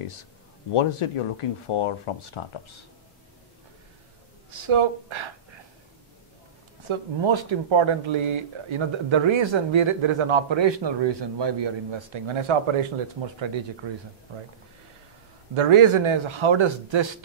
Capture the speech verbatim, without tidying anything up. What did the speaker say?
What is it you're looking for from startups? So, so most importantly, you know, the, the reason we, there is an operational reason why we are investing. When I say operational, it's more strategic reason, right? The reason is, how does this